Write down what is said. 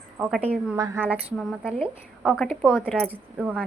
ఒకటి మహాలక్ష్మమ్మ తల్లి, ఒకటి పోతురాజు.